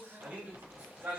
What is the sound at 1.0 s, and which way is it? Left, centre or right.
Speech, right.